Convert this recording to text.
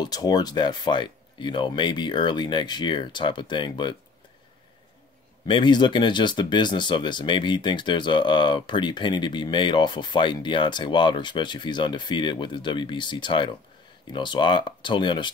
Towards that fight, you know, maybe early next year type of thing. But maybe he's looking at just the business of this, and maybe he thinks there's a pretty penny to be made off of fighting Deontay Wilder, especially if he's undefeated with his WBC title. You know, so I totally understand.